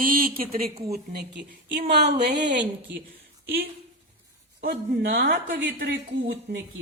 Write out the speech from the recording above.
Великі трикутники, і маленькі, і однакові трикутники.